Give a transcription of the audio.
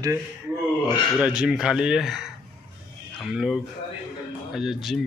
और पूरा जिम खाली है। हम लोग आज जिम।